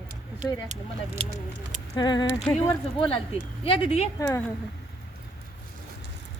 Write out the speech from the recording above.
सोयरे असलं मला बी म्हणून. ही वरच बोलाल ती. या दीदी ये. हा, हा, हा.